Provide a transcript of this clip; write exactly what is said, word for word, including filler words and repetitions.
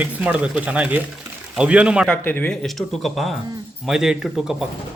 Mix ಮಾಡಬೇಕು ಚೆನ್ನಾಗಿ. ಅವ್ಯನೂ ಮಾಡಾಕ್ತಾ ಇದೀವಿ. ಎಷ್ಟು? ಟೂ ಕಪ್ಪಾ? ಮೈದೆ ಹಿಟ್ಟು ಟೂ ಕಪ್.